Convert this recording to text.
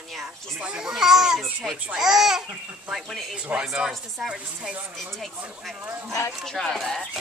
Yeah, just like a pinch, it just takes like that. Like when it starts to sour, it just takes it away. I can try that.